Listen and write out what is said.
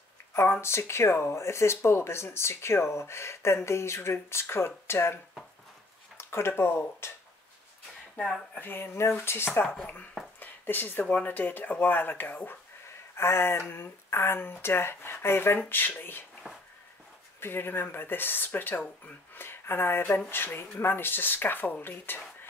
aren't secure, if this bulb isn't secure, then these roots could abort. Now, have you noticed that one? This is the one I did a while ago, and I eventually, if you remember, this split open, and I eventually managed to scaffold it.